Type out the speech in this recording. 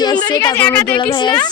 আসছে, তারপর আমার দুলা ভাই।